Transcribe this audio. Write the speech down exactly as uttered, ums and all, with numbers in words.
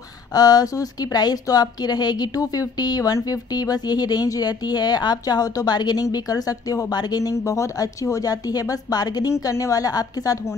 Shoes की price तो आपकी रहेगी to fifty, one fifty, बस यही रेंज रहती है। आप चाहो तो बार्गेनिंग भी कर सकते हो, बार्गेनिंग बहुत अच्छी हो जाती है, बस बार्गेनिंग करने वाला आपके साथ होना।